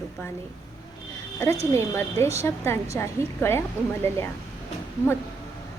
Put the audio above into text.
रूपाने. रचनेमध्ये शब्दांच्याही कळ्या उमलल्या.